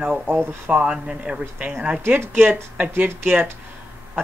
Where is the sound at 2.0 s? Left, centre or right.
Right.